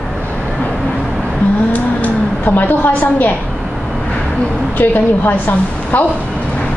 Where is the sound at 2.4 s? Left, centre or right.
Left.